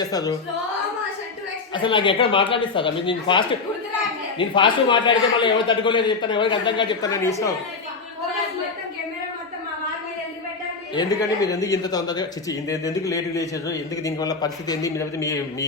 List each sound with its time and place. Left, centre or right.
0.0 s a man's voice: centre
1.7 s a man's voice: centre
10.9 s a man's voice: centre